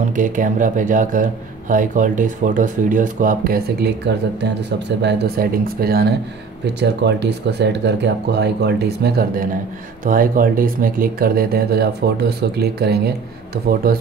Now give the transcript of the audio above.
के कैमरा पे जाकर high quality photos videos को आप कैसे क्लिक कर सकते हैं। तो सबसे पहले तो सेटिंग्स पे जाना है, पिक्चर क्वालिटीज़ को सेट करके आपको हाई क्वालिटीज़ में कर देना है। तो हाई क्वालिटीज़ में क्लिक कर देते हैं। तो जब आप फ़ोटोज़ को क्लिक करेंगे तो फ़ोटोज़।